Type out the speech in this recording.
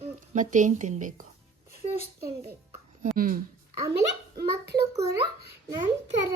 ಮತ್ತೇನು ತಿನ್ನಬೇಕು? ಫ್ರೂಟ್ಸ್ ತಿನ್ಬೇಕು. ಆಮೇಲೆ ಮಕ್ಕಳು ಕೂಡ ನಂತರ.